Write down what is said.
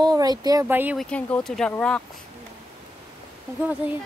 Oh, right there, by you, we can go to the rocks. Go there.